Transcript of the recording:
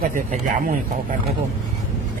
ก็จะขยำให้เข้ากันครับผม